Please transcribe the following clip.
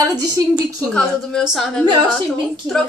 Ela de chimbiquinha. Por causa do meu charme, é meu batom. Chimbiquinha.